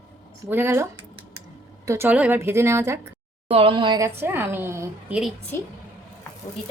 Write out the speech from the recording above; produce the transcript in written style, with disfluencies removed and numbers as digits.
বোঝা গেল? তো চলো এবার ভেজে নেওয়া যাক। গরম হয়ে গেছে, আমি দিয়ে দিচ্ছি রুটিটা।